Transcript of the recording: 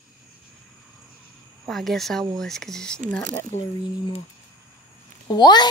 Well, I guess I was, because it's not that blurry anymore. What?